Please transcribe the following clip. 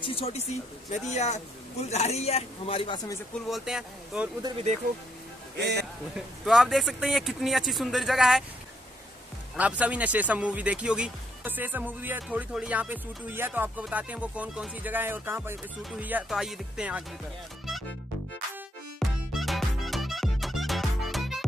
अच्छी छोटी सी नदी या पुल जा रही है, हमारी भाषा में इसे पुल बोलते हैं। तो उधर भी देखो, तो आप देख सकते हैं ये कितनी अच्छी सुंदर जगह है। आप सभी ने शेषा मूवी देखी होगी। तो शेषा मूवी है थोड़ी थोड़ी यहाँ पे शूट हुई है, तो आपको बताते हैं वो कौन कौन सी जगह है और कहाँ पर शूट हुई है। तो आइए देखते हैं आगे की तरफ।